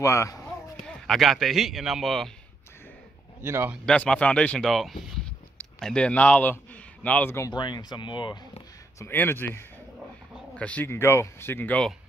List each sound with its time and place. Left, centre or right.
0.0 s speech: left
0.8 s a man's voice: centre
3.4 s speech: right
3.8 s speech: centre
4.6 s a man's voice: centre; by 7.3 s left
7.5 s speech: left
9.0 s speech: left
10.5 s speech: centre
10.9 s speech: left